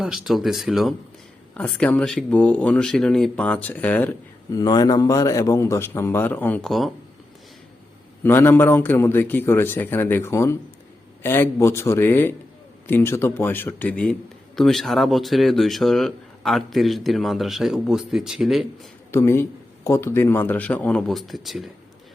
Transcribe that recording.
Class চলতেছিল। আজকে আমরা শিখব অনুশীলনী 5 এর 9 নাম্বার এবং 10 নাম্বার অঙ্ক। 9 নাম্বার অঙ্কের মধ্যে কি করেছে এখানে দেখুন, এক বছরে 365 দিন, তুমি সারা বছরে 238 দিন মাদ্রাসায় উপস্থিত ছিলে, তুমি কতদিন মাদ্রাসায় অনুপস্থিত ছিলে?